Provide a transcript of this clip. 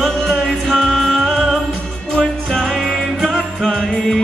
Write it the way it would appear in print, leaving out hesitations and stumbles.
เลยถามว่าใจ รักใคร